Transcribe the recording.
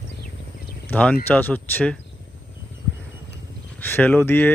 ধান চাষ হচ্ছে, সেলো দিয়ে।